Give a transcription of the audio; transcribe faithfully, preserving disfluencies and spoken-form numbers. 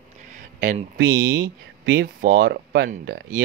And P, P for panda.